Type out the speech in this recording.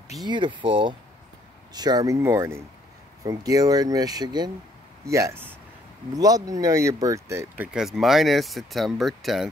Beautiful, charming morning from Gaylord, Michigan. Yes, love to know your birthday because mine is September 10th.